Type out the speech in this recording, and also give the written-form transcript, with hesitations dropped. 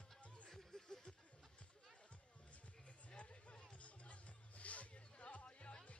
No, jo.